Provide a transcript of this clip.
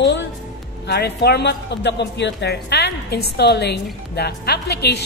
Full reformat of the computer and installing the application.